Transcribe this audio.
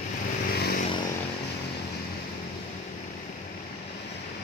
(no speech)